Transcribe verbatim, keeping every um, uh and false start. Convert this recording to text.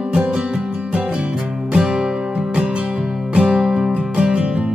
(no speech)